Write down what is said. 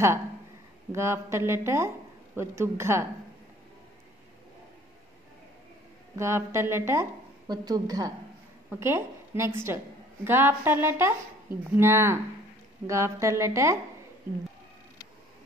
ఘ. గ after letter ఒత్తు ఘ. గ ఆఫ్టర్ లెటర్ ఒత్తు ఘ. ఓకే, నెక్స్ట్ గ ఆఫ్టర్ లెటర్ జ్ఞ. గ ఆఫ్టర్ లెటర్.